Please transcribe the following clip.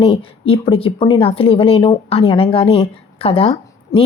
ఇప్పటికిప్పుడు నేను అసలు ఇవ్వలేను అని అనగానే, కదా. నీ